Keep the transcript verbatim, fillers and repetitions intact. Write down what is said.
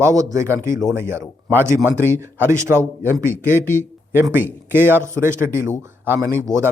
భావోద్వేగానికి లోనయ్యారు. మాజీ మంత్రి Harish Rao, MP KT MP KR Suresh రెడ్డిలు ఆమెని ఓదార్చారు.